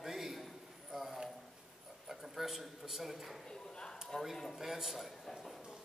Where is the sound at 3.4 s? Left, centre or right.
Centre.